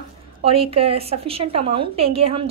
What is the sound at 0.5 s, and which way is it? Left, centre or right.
A woman's voice, centre.